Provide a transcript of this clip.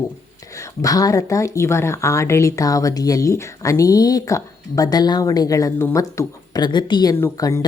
ಭಾರತ ಇವರ ಆಡಳಿತಾವಧಿಯಲ್ಲಿ ಅನೇಕ ಬದಲಾವಣೆಗಳನ್ನು ಮತ್ತು ಪ್ರಗತಿಯನ್ನು ಕಂಡರು.